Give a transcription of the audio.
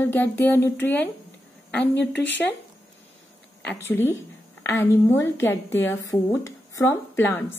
Get their nutrient and nutrition? Actually, animal get their food from plants.